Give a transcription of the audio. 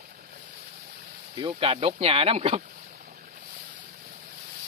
ถือโอกาสดกหญ้านำครับ